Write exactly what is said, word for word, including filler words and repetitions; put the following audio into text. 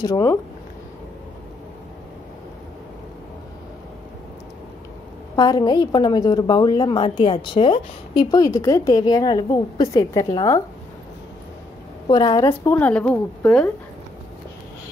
பாருங்கள், இப்போ நம்ம இது ஒரு பவுலில் மாற்றியாச்சு. இப்போ இதுக்கு தேவையான அளவு உப்பு சேர்த்துடலாம். ஒரு அரை ஸ்பூன் அளவு உப்பு.